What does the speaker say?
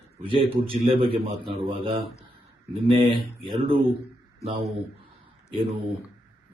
ವಿಜಯಪುರ ಜಿಲ್ಲೆ ಬಗ್ಗೆ ಮಾತನಾಡುವಾಗ ನಿನ್ನೆ ಎರಡು ನಾವು ಏನು.